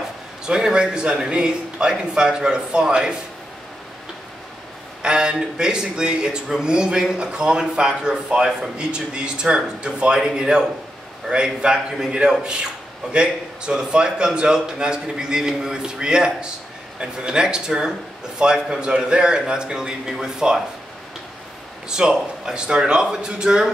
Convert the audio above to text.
So I'm going to write this underneath. I can factor out a 5, and basically it's removing a common factor of 5 from each of these terms, dividing it out, all right, vacuuming it out. Okay, so the 5 comes out, and that's going to be leaving me with 3x. And for the next term, the 5 comes out of there, and that's going to leave me with 5. So I started off with two terms.